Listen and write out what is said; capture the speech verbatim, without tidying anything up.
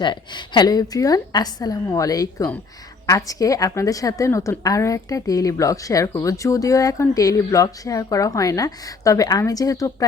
Hello everyone, আসসালামু আলাইকুম। আজকে আপনাদের সাথে নতুন আরও একটা daily blog share করব। যদিও এখন daily blog share করা হয় না, তবে আমি যেহেতু প্রায়